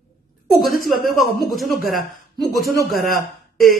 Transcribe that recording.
Ugototi baba vekwako mugotonogara.